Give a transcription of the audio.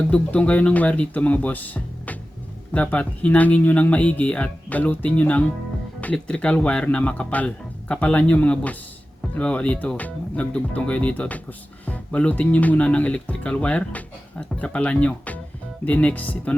Nagdugtong kayo ng wire dito mga boss, dapat hinangin nyo ng maigi at balutin nyo ng electrical wire na makapal. Kapalan nyo mga boss. Halimbawa dito, nagdugtong kayo dito, tapos balutin nyo muna ng electrical wire at kapalan nyo. Then next, ito.